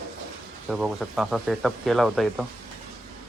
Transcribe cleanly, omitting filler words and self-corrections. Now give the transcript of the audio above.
तर बघू शकता, असा सेटअप केला होता इथं.